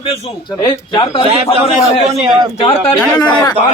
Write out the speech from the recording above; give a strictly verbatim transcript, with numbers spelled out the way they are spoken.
બેસું. એ ચાર તારીખે ખબર પડે. ચાર તારીખે.